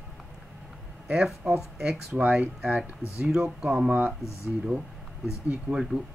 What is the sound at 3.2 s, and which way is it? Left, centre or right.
Speech, centre.